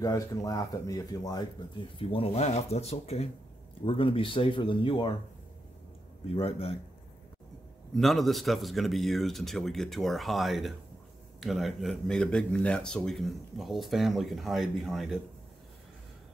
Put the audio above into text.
Guys can laugh at me if you like, but if you want to laugh, that's okay. We're going to be safer than you are. Be right back. None of this stuff is going to be used until we get to our hide. And I made a big net so the whole family can hide behind it.